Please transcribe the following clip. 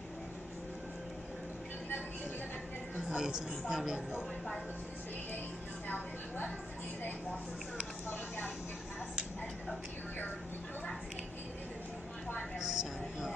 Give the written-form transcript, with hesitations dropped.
2号也是很漂亮的。3号。